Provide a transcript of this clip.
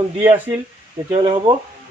দি আছিল, তেতিয়াহ'লে হ'ব।